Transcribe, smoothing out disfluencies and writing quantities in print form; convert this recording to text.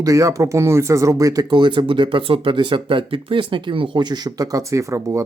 Я пропоную це зробити, коли це буде 555 підписників. Ну, хочу, щоб така цифра була.